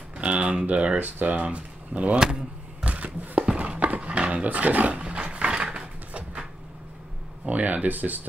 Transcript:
And here's the another one. And what's this then? Oh yeah, this is